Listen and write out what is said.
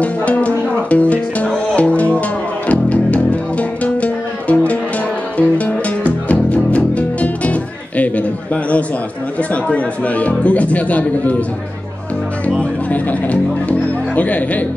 Ei vedetä. Mä en osaa sitä, mä en koskaan kuunnellut Slayeria. Kuka tietää mikä biisi? Okei, hei.